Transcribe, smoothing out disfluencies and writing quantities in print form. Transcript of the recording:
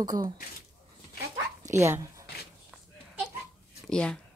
Go. Yeah. Yeah.